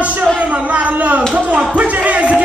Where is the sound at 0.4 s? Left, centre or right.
Right.